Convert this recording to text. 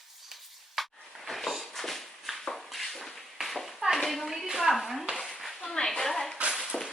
ป่านยืนตรงนี้ดีกว่ามั้ง ตรงไหนก็ได้